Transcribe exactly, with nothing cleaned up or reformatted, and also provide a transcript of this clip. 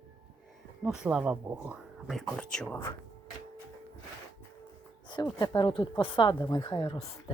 Ну, слава Богу, викорчував. Все, тепер отут посадимо, і хай росте.